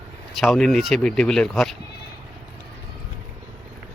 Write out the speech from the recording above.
ছাউনির নিচে mid day মিলের ঘর।